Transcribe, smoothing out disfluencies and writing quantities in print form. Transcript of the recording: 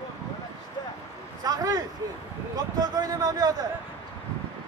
Shahri, to'p to'yga o'ynama bu yoqda.